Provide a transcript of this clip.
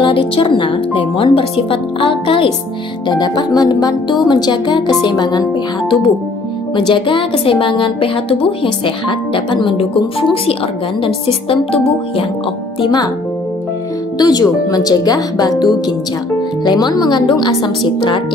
Dicerna, lemon bersifat alkalis dan dapat membantu menjaga keseimbangan pH tubuh. Menjaga keseimbangan pH tubuh yang sehat dapat mendukung fungsi organ dan sistem tubuh yang optimal. 7. Mencegah batu ginjal. Lemon mengandung asam sitrat.